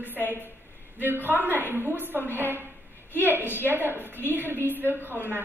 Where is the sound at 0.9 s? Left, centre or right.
Right.